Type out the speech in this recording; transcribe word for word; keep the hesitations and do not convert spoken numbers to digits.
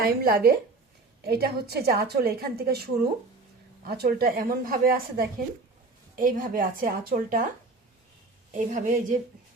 Time লাগে। এটা হচ্ছে যে আঁচল এখান থেকে শুরু। আঁচলটা এমনভাবে আছে দেখেন, এইভাবে আছে আঁচলটা, এইভাবে এই যে।